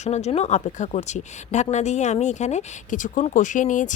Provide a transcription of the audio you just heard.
জন্য অপেক্ষা করছি। ঢাকনা দিয়ে আমি এখানে কিছুক্ষণ কষিয়ে নিয়েছি।